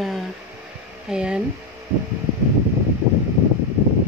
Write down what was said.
Ayan.